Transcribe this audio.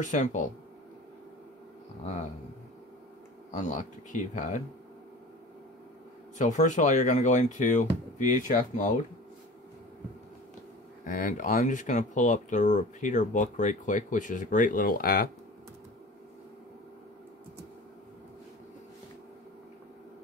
Simple. Unlock the keypad. So first of all, you're going to go into VHF mode. And I'm just going to pull up the repeater book right quick, which is a great little app.